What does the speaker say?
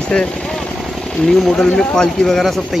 से new model में पालकी वगैरह सब तैयार।